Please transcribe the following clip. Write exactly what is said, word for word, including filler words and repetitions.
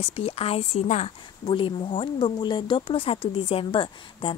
S P I Sinar boleh mohon bermula dua puluh satu Disember dan